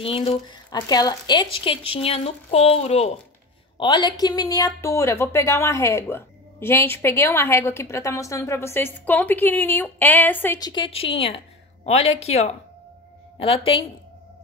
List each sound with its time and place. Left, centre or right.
0.0 s speech: left